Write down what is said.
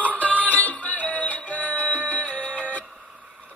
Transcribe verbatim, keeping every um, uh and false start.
Mundo diferente.